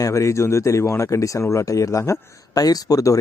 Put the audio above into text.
Average வந்து தெளிவான condition உள்ள டயர் தாங்க. டயர்ஸ் பொறுத்தவரை.